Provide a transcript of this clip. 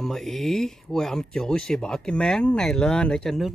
Mỹ, quê ông chủ sẽ bỏ cái máng này lên để cho nước.